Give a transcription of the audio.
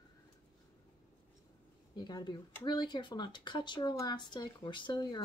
You gotta be really careful not to cut your elastic or sew your